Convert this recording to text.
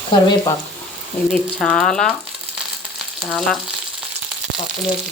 కరివేపాకు. ఇది చాలా చాలా పప్పులోకి.